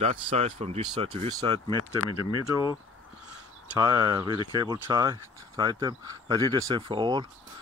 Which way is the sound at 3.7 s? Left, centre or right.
Centre.